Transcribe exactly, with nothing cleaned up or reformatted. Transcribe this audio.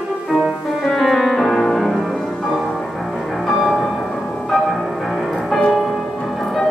(no speech)